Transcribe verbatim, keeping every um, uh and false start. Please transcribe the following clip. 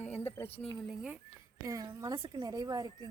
எந்த பிரச்சனையும் இல்லைங்க. மனசுக்கு நிறைவாக இருக்குங்க.